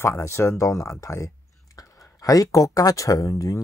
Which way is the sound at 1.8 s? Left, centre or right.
Left.